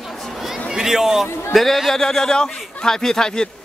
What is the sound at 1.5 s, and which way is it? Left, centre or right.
Speech, centre.